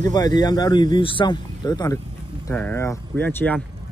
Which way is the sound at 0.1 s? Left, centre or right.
Centre.